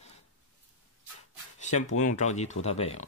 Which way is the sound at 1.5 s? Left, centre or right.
Left.